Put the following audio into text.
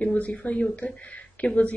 लेकिन वजीफ़ा ये होता है कि।